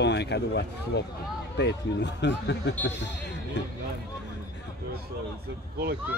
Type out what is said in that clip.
On je kad uvatiš loptu, 5 minuta. To je to, i sad kolektivno.